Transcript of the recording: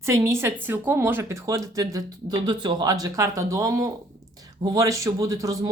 Цей місяць цілком може підходити до цього, адже карта дому говорить, що будуть розмови.